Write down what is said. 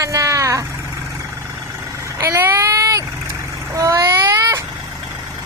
น่ะ ไอ้เล็ก โอ้ย